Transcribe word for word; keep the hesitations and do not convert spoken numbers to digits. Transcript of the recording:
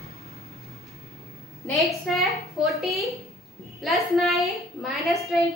Next है forty plus nine minus twenty.